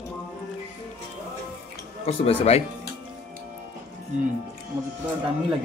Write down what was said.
कस्तो भएछ भाइ? म चाहिँ पुरा दामी लाग्यो।